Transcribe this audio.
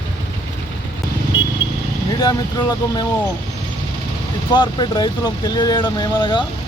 media మిత్రులకు మేము ఇప్పార్పేట రైతులకు తెలియజేయడం ఏమనగా,